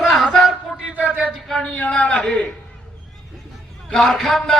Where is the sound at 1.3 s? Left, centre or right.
Centre.